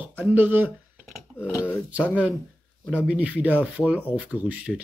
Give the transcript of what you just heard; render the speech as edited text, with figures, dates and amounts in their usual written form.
Andere Zangen und dann bin ich wieder voll aufgerüstet.